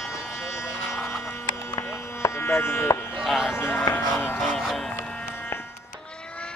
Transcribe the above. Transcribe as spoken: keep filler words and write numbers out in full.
Come back and get it. All right, hold on, hold on, hold on.